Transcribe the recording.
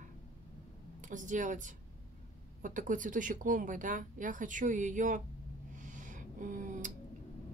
Сделать вот такой цветущей клумбой, да. Я хочу ее.